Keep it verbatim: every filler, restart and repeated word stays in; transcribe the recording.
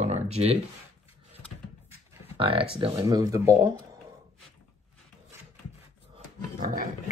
On our jig. I accidentally moved the ball. All right.